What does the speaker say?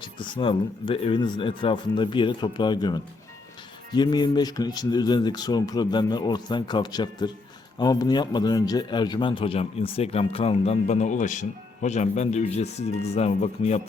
Çıktısını alın ve evinizin etrafında bir yere toprağa gömün. 20-25 gün içinde üzerinizdeki sorun problemler ortadan kalkacaktır. Ama bunu yapmadan önce Ercüment Hocam Instagram kanalından bana ulaşın. Hocam, ben de ücretsiz yıldızname bakımı yaptım.